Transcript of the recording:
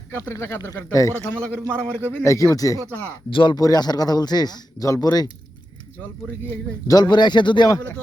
কাতরে টাকা দরকার, পরে ঝামেলা করবি, মারামারি করবি। এই কি বলছিস? জলপরি আসার কথা বলছিস? জলপরি। জলপরি গিয়ে জলপরি এসে যদি আমার।